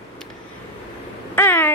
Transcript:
And